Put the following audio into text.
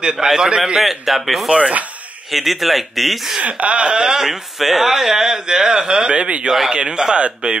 Dedo, mas I remember that before he did like this, and the rim fell. Ah, yes, yeah. Baby, you are getting fat, baby.